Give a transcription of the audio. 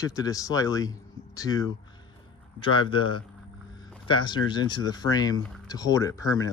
Shifted it slightly to drive the fasteners into the frame to hold it permanently.